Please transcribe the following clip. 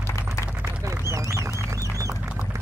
மக்கள்.